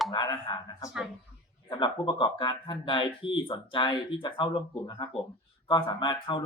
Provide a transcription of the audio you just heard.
ของร้านอาหารนะครับผม ใช่ค่ะ สำหรับผู้ประกอบการท่านใดที่สนใจที่จะเข้าร่วมกลุ่มนะครับผมก็สามารถเข้า